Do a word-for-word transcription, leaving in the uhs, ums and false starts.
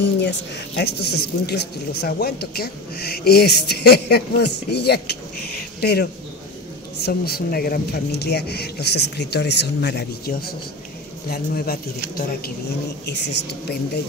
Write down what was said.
Niñas, a estos escuincles pues los aguanto, ¿qué hago? Este, pues sí, ya que, pero somos una gran familia, los escritores son maravillosos, la nueva directora que viene es estupenda.